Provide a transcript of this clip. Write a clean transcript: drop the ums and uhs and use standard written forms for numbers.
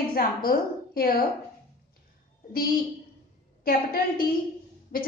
Example here, the capital T, which